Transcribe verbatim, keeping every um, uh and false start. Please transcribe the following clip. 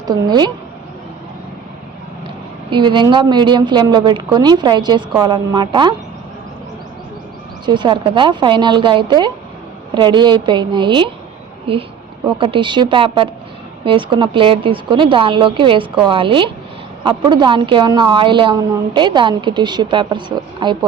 ఉంది. ఈ విధంగా మీడియం ఫ్లేమ్లో పెట్టుకొని ఫ్రై చేసుకోవాలన్నమాట. చూసారు కదా, ఫైనల్గా అయితే రెడీ అయిపోయినాయి. ఒక టిష్యూ పేపర్ వేసుకున్న ప్లేట్ తీసుకొని దానిలోకి వేసుకోవాలి. అప్పుడు దానికి ఏమన్నా ఆయిల్ ఏమైనా ఉంటే దానికి టిష్యూ పేపర్స్ అయిపో.